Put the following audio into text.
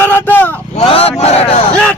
मराठा. एक.